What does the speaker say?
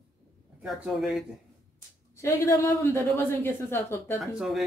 Ok, aksyon verite. Cheri, kite m reponn, m tande w poze m kesyon sa twòp. Aksyon verite.